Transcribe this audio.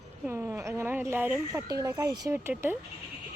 അങ്ങനെ എല്ലാവരും പട്ടികളെ കഴിച്ച് വിട്ടിട്ട്.